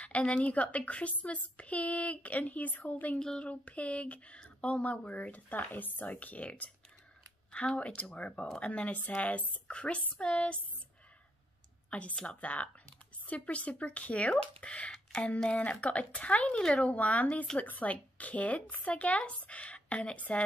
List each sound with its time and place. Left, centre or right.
0.0 s speech: left
3.2 s speech: centre
3.4 s speech: left
11.9 s speech: left